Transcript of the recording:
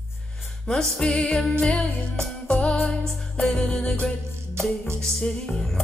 Must be a million boys living in a great big city.